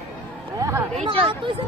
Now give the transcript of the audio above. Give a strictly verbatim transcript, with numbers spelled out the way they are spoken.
Rachel.